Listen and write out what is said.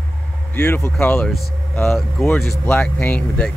Beautiful colors, gorgeous black paint with that